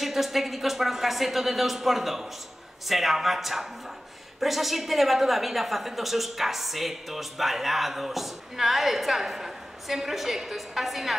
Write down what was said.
Proxectos técnicos para un caseto de 2x2. Será unha chanza. Pero esa xente leva toda a vida facendo os seus casetos, valados. Nada de chanza. Sen proxectos asinados.